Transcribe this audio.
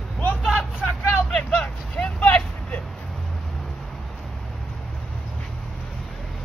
Вот так, шакал, блядь, да, хенбашни, блядь.